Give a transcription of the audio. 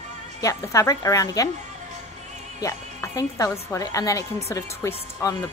Yep, the fabric around again. Yep, I think that was what it, and then it can sort of twist on the